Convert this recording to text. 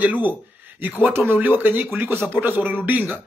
Wajaluo. Iko watu wameuliwa Kenya hii kuliko supporters wa Raila Odinga.